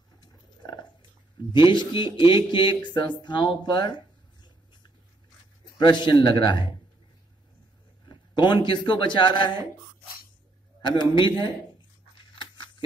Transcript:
देश की एक एक संस्थाओं पर प्रश्न लग रहा है, कौन किसको बचा रहा है। हमें उम्मीद है।